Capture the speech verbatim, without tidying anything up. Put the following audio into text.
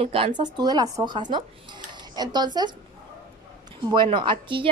Alcanzas tú de las hojas, ¿no? Entonces, bueno, aquí ya.